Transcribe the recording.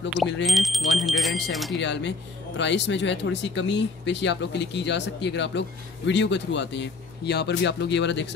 लोग को मिल रहे हैं 170 रियाल में। प्राइस में जो है थोड़ी सी कमी पेशी आप लोग के लिए की जा सकती है अगर आप लोग वीडियो के थ्रू आते हैं। यहाँ पर भी आप लोग ये वाला देख।